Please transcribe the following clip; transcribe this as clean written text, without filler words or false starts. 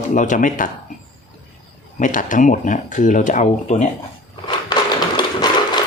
เราจะไม่ตัดทั้งหมดนะคือเราจะเอาตัวเนี้ย